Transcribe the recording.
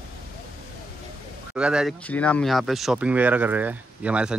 तो कहते हैं एक्चुअली ना हम यहाँ पे शॉपिंग वगैरह कर रहे हैं, ये हमारे।